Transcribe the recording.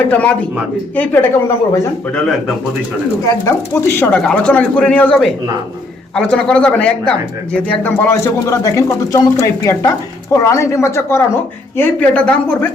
একটা মাদি। মাদি। এই পেয়ারটা কেমন দাম পড়বে ভাইজান? ওটা হলো একদম 2500 টাকা। একদম 2500 টাকা। আলোচনা কি করে নেওয়া যাবে? না না। আলোচনা করা যাবে না একদম, যেহেতু একদম বলা হয়েছে। বন্ধুরা দেখেন কত চমৎকার এই পেয়ারটা, রানিং ডিম বাচ্চা করানো। এই পেয়ারটার দাম পড়বে।